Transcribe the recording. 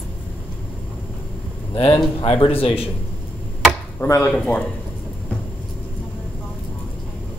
And then hybridization. What am I looking for?